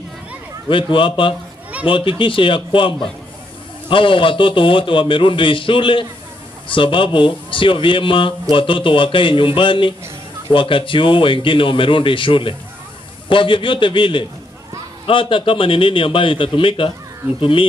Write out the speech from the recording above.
Wetu hapa, muhakikishe ya kwamba hawa watoto wote wamerudi shule, sababu sio vyema watoto wakae nyumbani wakati huu wengine wamerudi shule. Kwa vyovyote vile, hata kama ni nini ambayo itatumika, mtumie.